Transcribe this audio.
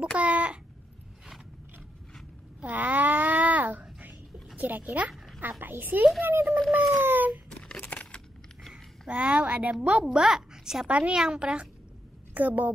Buka. Wow, kira-kira apa isinya nih teman-teman? Wow, ada boba. Siapa nih yang pernah ke boba?